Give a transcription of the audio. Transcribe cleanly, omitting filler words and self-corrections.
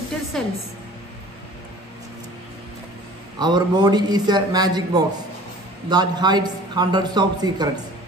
Cells. Our body is a magic box that hides hundreds of secrets.